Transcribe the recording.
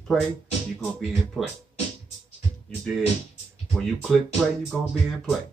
Play, you're gonna be in play. You dig? When you click play, you're gonna be in play.